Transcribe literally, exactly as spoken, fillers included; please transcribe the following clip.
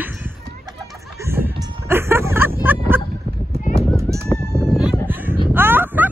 Oh.